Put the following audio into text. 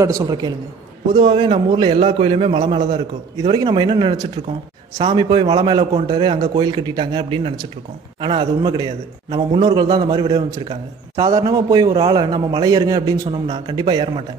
சொல்கிற கேளுங்க. பொதுவாகவே நம்ம ஊரில் எல்லா கோயிலுமே மலை மேலே தான் இருக்கும். இது வரைக்கும் நம்ம என்ன நினச்சிட்டு இருக்கோம்? சாமி போய் மலை மேலே உட்காந்துட்டாரு, அங்கே கோயில் கட்டிட்டாங்க அப்படின்னு நினச்சிட்டு இருக்கோம். ஆனால் அது உண்மை கிடையாது. நம்ம முன்னோர்கள் தான் அந்த மாதிரி வடிவமைச்சிருக்காங்க. சாதாரணமாக போய் ஒரு ஆளை நம்ம மலை ஏறுங்க அப்படின்னு சொன்னோம்னா கண்டிப்பாக ஏற மாட்டாங்க.